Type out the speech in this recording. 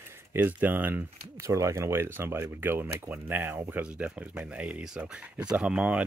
is done sort of like in a way that somebody would go and make one now, because it definitely was made in the 80s. So it's a Hammad